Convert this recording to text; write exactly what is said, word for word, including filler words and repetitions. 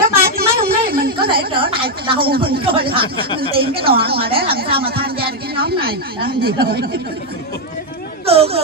Ba tiếng mấy không thấy thì mình có thể trở lại từ đầu mình coi lại, mình tìm cái đoạn mà để làm sao mà tham gia được cái nhóm này. Đó, gì rồi. Được.